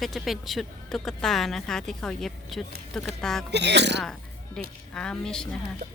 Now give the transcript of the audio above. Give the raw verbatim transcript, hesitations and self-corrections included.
ก็จะเป็นชุดตุ๊กตานะคะ ที่เขาเย็บชุดตุ๊กตาของอาเด็กอามิชนะคะ